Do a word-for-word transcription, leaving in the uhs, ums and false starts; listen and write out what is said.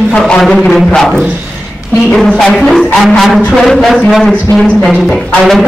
For organ giving problems. He is a cyclist and has twelve plus years experience in edutech. I welcome.